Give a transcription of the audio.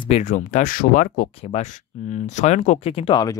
Bedroom, তার শোবার কক্ষে বা শয়ন কক্ষে কিন্তু আলো।